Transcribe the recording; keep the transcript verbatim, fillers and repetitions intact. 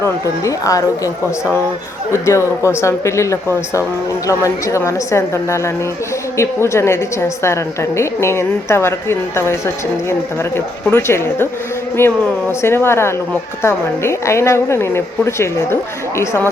ఉంటుంది. ఆరోగ్యం కోసం, ఉద్యోగం కోసం, పెళ్ళిళ్ళ కోసం, ఇంట్లో మంచిగా మనశ్శాంతి ఉండాలని ఈ పూజ అనేది చేస్తారంటండి. నేను ఇంతవరకు, ఇంత వయసు వచ్చింది, ఇంతవరకు ఎప్పుడూ చేయలేదు. మేము శనివారాలు మొక్కుతామండి, అయినా కూడా నేను ఎప్పుడూ చేయలేదు. ఈ సంవత్సరం.